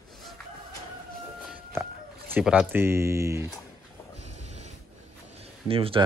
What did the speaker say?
Tak ciprati. Ini sudah.